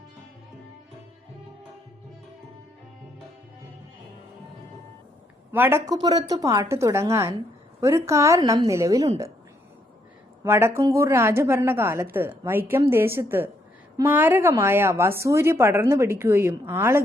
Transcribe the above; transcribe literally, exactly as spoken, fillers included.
വടക്കുപുറത്തു പാട്ട് തുടങ്ങാൻ ഒരു കാരണം നിലവിലുണ്ട്. വടക്കുംകൂർ രാജഭരണകാലത്ത് വൈക്കം ദേശത്ത് മാരകമായ വസൂരി പടർന്നു പിടിക്കുകയും ആളുകൾ.